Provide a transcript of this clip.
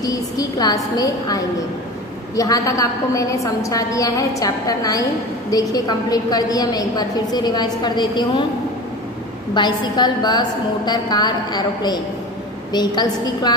की क्लास में आएंगे। यहाँ तक आपको मैंने समझा दिया है। चैप्टर 9 देखिए कंप्लीट कर दिया। मैं एक बार फिर से रिवाइज कर देती हूँ। Bicycle, bus, motor car, aeroplane vehicles की क्लास।